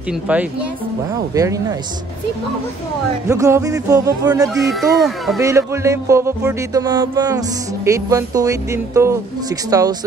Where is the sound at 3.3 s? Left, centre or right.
Centre.